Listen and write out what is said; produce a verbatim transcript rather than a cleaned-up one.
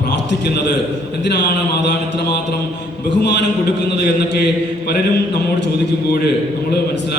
പ്രാർത്ഥിക്കുന്നത്, എന്തിനാണ് മാതാവിന് ഇത്രമാത്രം ബഹുമാനം കൊടുക്കുന്നത് എന്നൊക്കെ പലരും നമ്മോട് ചോദിക്കുമ്പോൾ നമ്മൾ മനസ്സിലാ.